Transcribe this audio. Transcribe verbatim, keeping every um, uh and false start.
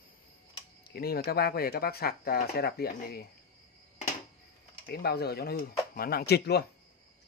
Cái này mà các bác về các bác sạc uh, xe đạp điện thì đến bao giờ cho nó hư, mà nặng trịch luôn.